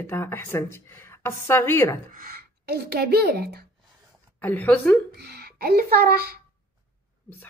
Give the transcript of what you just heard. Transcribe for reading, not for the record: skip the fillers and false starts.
أحسنت. الصغيرة. الكبيرة. الحزن. الفرح. بصح.